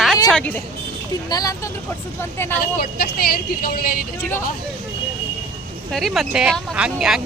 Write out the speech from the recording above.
Match ಆಗಿದೆ. ತಿನ್ನಲ್ಲ ಅಂತಂದ್ರು ಕೊಡ್ಸಿದ್ವಂತೆ ನಾವು. ಕೊಟ್ಟ ತಕ್ಷಣ. ಸರಿ, ಮತ್ತೆ ಹಂಗೆ.